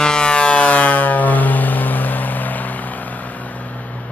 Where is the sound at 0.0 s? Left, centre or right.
Left.